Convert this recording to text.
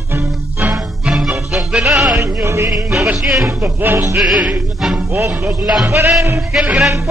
Vos sos del año 1912, vos sos la franja, el gran.